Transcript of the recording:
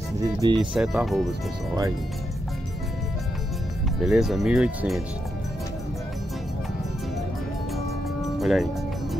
De 7 arrobas, pessoal. Aí. Beleza? 1.800. Olha aí.